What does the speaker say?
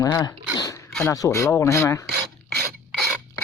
นะฮะ ขนาดสวนโลกนะใช่ไหม